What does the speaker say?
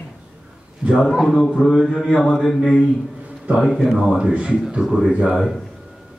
যার কোনো প্রয়োজনই আমাদের নেই, তাই কেন আমাদের সিক্ত করে যায়?